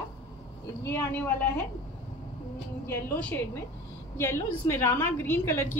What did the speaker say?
ये आने वाला है येलो शेड में, येलो जिसमें रामा ग्रीन कलर की।